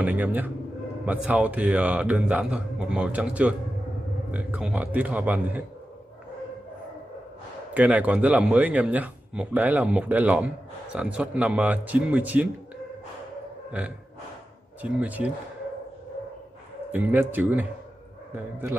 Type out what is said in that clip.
Anh em nhé. Mặt sau thì đơn giản thôi, một màu trắng trơn. Đấy, không họa tiết hoa văn gì hết. Cây này còn rất là mới anh em nhé. Một đáy là một đáy lõm, sản xuất năm 99. Đấy, 99. Những nét chữ này. Đấy, rất là.